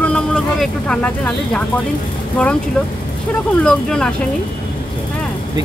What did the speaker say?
তুলনামূলকভাবে একটু ঠান্ডা আছে, নাহলে যা কদিন গরম ছিল সেরকম লোকজন আসেনি। হ্যাঁ।